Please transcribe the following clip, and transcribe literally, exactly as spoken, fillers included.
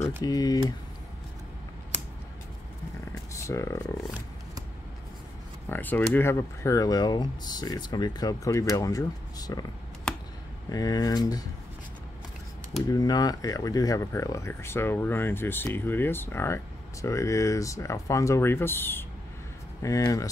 Rookie. All right, so, all right, so we do have a parallel. Let's see, it's gonna be a Cub, Cody Bellinger. So, and we do not, yeah, we do have a parallel here. So we're going to see who it is. All right, so it is Alfonso Rivas and a